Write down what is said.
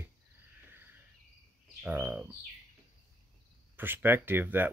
perspective that